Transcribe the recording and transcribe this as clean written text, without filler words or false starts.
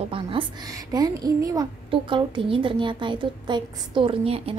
Panas. Dan ini waktu kalau dingin ternyata itu teksturnya enak.